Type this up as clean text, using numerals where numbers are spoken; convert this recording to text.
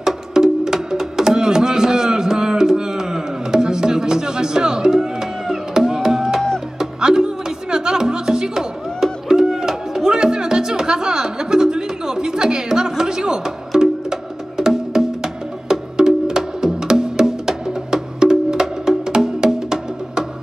자, 살살 살살. 가시죠, 가시죠, 가시죠. 아는 부분 있으면 따라 불러주시고, 모르겠으면 대충 가사 옆에서 들리는 거 비슷하게 따라 부르시고.